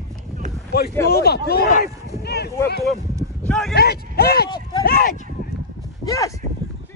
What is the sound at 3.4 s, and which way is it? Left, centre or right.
Speech, centre.